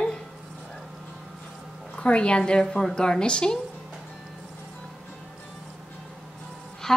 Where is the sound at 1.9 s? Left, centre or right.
Left.